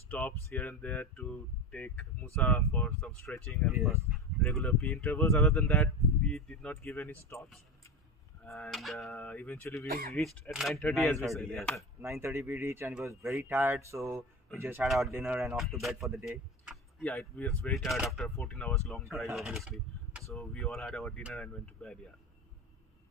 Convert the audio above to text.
Stops here and there to take Musa for some stretching and for regular pee intervals. Other than that, we did not give any stops. And eventually we reached at 9:30, as we said. Yes. 9:30 we reached and was very tired, so we just had our dinner and off to bed for the day. Yeah, we was very tired after 14 hours long drive, obviously. So we all had our dinner and went to bed, yeah.